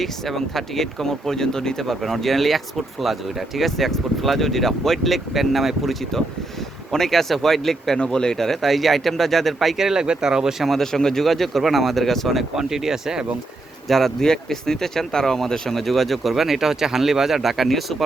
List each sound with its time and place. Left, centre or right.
0.0 s speech: centre
7.9 s speech: centre
9.7 s speech: centre
10.6 s speech: centre
12.5 s speech: centre
13.8 s speech: centre